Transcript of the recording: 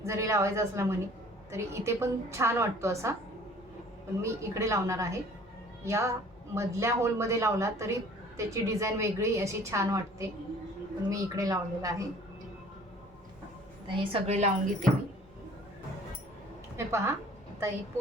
जरी लावायचा असला मणी तरी इथे पण छान वाटतो असा, पण मी इकडे लावणार आहे. या मधल्या होलमध्ये लावला तरी त्याची डिझाईन वेगळी अशी छान वाटते, पण मी इकडे लावलेला आहे. आता हे सगळे लावून घेते मी. हे पहा, आता ही.